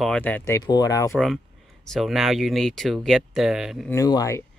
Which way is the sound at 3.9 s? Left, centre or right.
Centre.